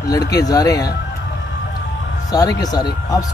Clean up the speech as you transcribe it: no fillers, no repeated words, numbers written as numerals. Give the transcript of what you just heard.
लड़के जा रहे हैं सारे के सारे। आप।